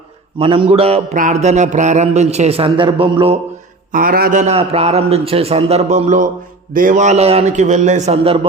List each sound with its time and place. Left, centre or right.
0.3 s mantra: right
3.9 s mantra: right
6.7 s a man's voice: right